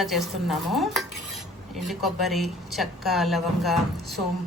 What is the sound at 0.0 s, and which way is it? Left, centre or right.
Speech, centre.